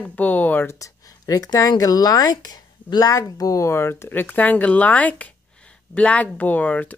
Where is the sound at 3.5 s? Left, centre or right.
Left.